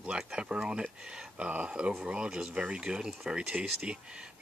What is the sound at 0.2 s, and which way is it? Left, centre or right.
Speech, centre.